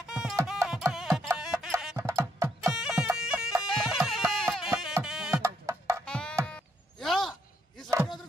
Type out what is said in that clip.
Yeah, ఈ సంక్రాంతి.